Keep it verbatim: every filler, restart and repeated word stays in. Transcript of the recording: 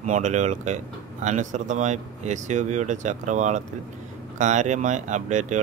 മോഡലുകൾക്ക് അനുസൃതമായി S U വിയുടെ ചക്രവാളത്തിൽ കാര്യമായ അപ്ഡേറ്റുകൾ.